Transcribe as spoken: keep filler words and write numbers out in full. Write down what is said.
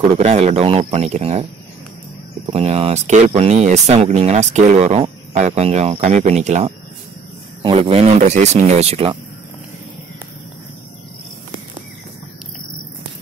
கொடுக்குறேன், அதில் டவுன்லோட் பண்ணிக்கிறேங்க. இப்போ கொஞ்சம் ஸ்கேல் பண்ணி எஸ் அமுக்குனீங்கன்னா ஸ்கேல் வரும், அதை கொஞ்சம் கம்மி பண்ணிக்கலாம். உங்களுக்கு வேணுன்ற சைஸ் நீங்கள் வச்சுக்கலாம்.